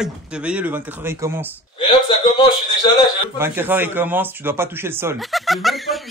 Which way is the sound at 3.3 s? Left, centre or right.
Centre.